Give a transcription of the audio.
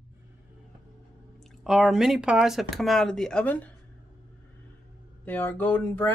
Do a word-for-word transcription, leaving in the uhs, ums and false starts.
Our mini pies have come out of the oven. They are golden brown.